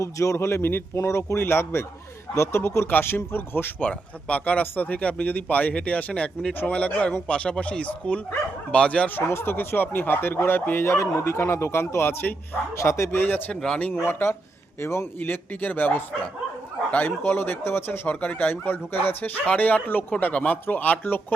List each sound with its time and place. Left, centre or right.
0.0 s a man's voice: left
1.4 s speech: left
2.3 s speech: left
3.8 s speech: left
4.6 s speech: left
4.9 s speech: left
9.0 s speech: left
10.8 s speech: left
11.9 s speech: left
12.7 s speech: left
13.1 s speech: left
14.8 s speech: left
15.2 s speech: left
17.2 s speech: left